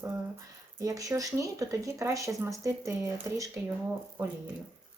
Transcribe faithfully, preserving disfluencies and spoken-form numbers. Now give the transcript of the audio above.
Якщо ж ні, то тоді краще змастити трішки його олією.